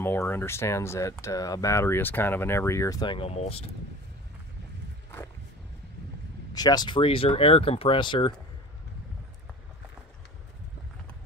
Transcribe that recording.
Mower understands that a battery is kind of an every year thing almost. Chest freezer, air compressor.